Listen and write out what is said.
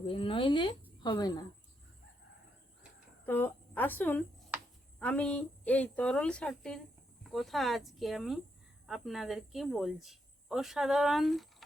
নইলে হবে না। তো আসুন, আমি এই তরল সারটির কথা আজকে আমি আপনাদেরকে বলছি। অসাধারণ।